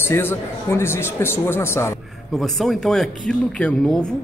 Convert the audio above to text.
Acesa quando existem pessoas na sala. Inovação, então, é aquilo que é novo.